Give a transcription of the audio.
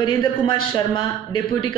Varinder Kumar Sharma, deputy.